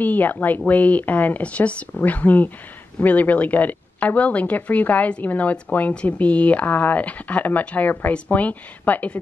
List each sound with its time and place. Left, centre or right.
0.0 s a woman's voice: left